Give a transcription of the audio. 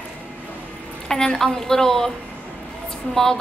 And then on the little small